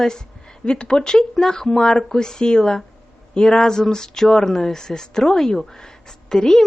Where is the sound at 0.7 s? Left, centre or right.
Left.